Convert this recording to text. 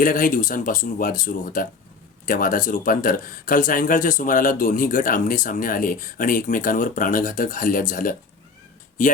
गेल्या काही दिवसांपासून वाद सुरू होता. त्या वादाचं रूपांतर काल सायंकाळच्या सुमाराला दोन्ही गट आमने सामने आले आणि एकमेकांवर प्राणघातक हल्ल्यात झालं. या.